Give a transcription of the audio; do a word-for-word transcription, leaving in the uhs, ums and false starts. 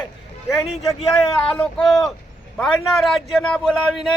તેની જગ્યાએ આ લોકો બહારના રાજ્યના બોલાવીને.